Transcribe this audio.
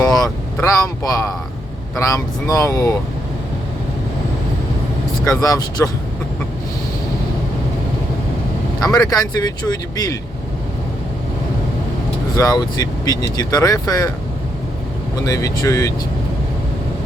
Трампа. Трамп знову сказав, що американці відчують біль за оці підняті тарифи. Вони відчують.